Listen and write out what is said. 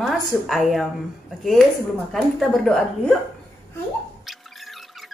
Sup ayam. Oke, sebelum makan kita berdoa dulu yuk. Ayo.